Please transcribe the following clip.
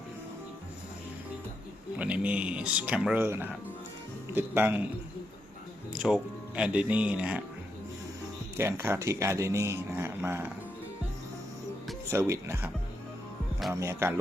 วันนี้มี Scrambler นะครับ ติดตั้ง โช้ค Adeni นะฮะ แกน Cartridge Adeni นะฮะ มา service นะครับ มีอาการ